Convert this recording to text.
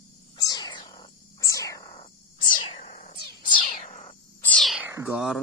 Garang.